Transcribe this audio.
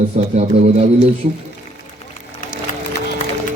સાથે આપણે વધાવી લઈશું.